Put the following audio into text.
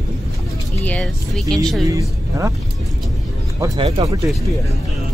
Yes, we can show you. है ना, और है काफ़ी टेस्टी है।